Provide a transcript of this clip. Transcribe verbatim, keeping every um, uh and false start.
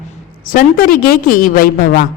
ಸಂತರಿಗೇಕೆ ಈ ವೈಭವ?